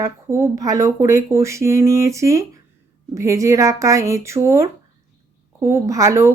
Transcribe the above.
খুব ভালো করে কষিয়ে নিয়েছি। ভেজে রাখা এঁচোড় খুব ভালো।